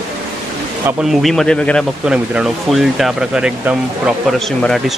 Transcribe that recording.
आपण मूवीमध्ये वगैरे बघतो ना मित्रांनो, फुल त्या प्रकारे एकदम प्रॉपर अशी मराठी.